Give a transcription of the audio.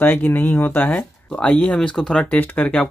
है कि नहीं होता है। तो आइए हम इसको थोड़ा टेस्ट करके आपको।